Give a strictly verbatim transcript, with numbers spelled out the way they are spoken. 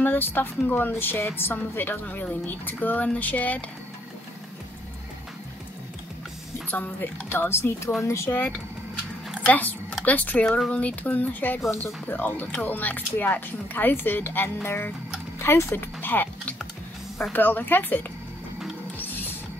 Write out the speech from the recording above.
Some of the stuff can go in the shed, some of it doesn't really need to go in the shed. But some of it does need to go in the shed. This, this trailer will need to go in the shed once I've put all the Total Mixed Reaction cow food in their cow food pit, where I put all their cow food.